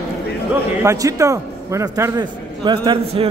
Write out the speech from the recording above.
Pachito, buenas tardes. Buenas tardes, señor.